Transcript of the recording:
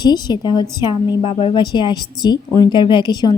সেটা হচ্ছে আমি বাবার বাসায় আসছি উইন্টার ভ্যাকেশন।